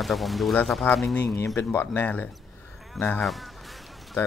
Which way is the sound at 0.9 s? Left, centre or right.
Left.